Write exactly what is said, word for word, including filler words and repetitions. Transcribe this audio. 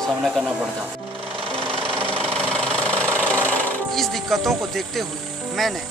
सामना करना पड़ता था। इस दिक्कतों को देखते हुए मैंने।